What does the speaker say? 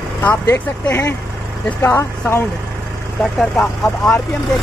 आप देख सकते हैं इसका साउंड ट्रैक्टर का। अब आरपीएम देख।